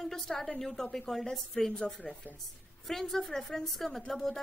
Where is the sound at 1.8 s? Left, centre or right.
Centre.